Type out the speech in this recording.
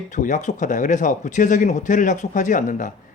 To 약속하다. 그래서 구체적인 호텔을 약속하지 않는다.